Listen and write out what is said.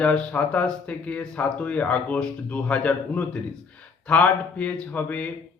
27 থেকে 7ই August 2029। Third phase হবে।